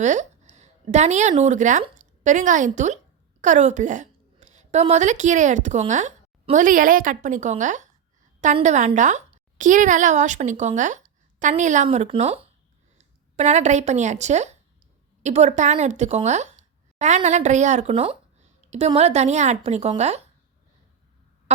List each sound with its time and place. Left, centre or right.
0.0 s a woman's voice: right